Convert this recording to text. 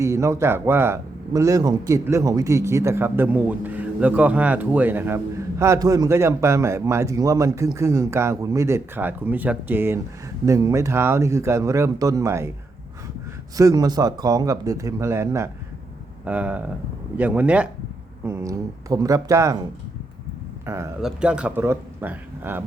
นอกจากว่ามันเรื่องของจิตเรื่องของวิธีคิดนะครับ The Moon แล้วก็ห้าถ้วยนะครับห้าถ้วยมันก็ยังแปลหมายถึงว่ามันครึ่งครึ่งกลางๆคุณไม่เด็ดขาดคุณไม่ชัดเจนหนึ่งไม้เท้านี่คือการเริ่มต้นใหม่ ซึ่งมันสอดคล้องกับ The Temperance น่ะ อย่างวันเนี้ย ผมรับจ้างขับรถนะ